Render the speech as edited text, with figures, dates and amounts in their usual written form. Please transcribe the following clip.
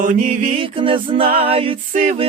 Ні вік не знають сивини.